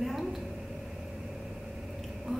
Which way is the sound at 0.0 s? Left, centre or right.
Centre.